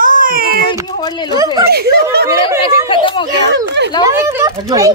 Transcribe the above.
कोई नहीं, और ले लो फिर। मेरा पैकेट खत्म हो गया। लाओ।